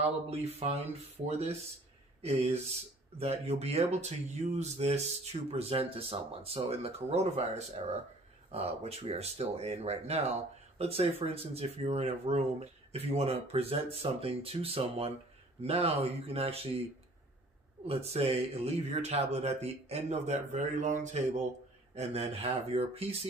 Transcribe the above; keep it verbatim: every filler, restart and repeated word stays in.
Probably find for this is that you'll be able to use this to present to someone. So in the coronavirus era, uh, which we are still in right now, let's say, for instance, if you're in a room, if you wanna present something to someone, now you can actually, let's say, leave your tablet at the end of that very long table and then have your P C.